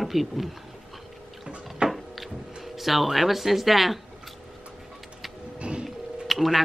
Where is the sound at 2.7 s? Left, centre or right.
Centre.